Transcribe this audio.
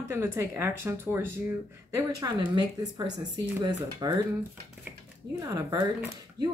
Them to take action towards you. They were trying to make this person see you as a burden. You're not a burden. You